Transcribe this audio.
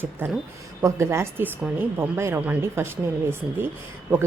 చెప్తాను. ఒక గ్లాస్ తీసుకొని బొంబాయి రవ్వ అండి ఫస్ట్ నేను వేసింది. ఒక